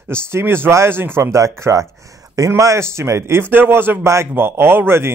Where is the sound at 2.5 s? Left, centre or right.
Right.